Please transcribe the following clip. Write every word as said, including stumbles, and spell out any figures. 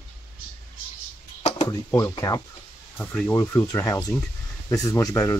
For the oil cap, uh, for the oil filter housing. This is much better.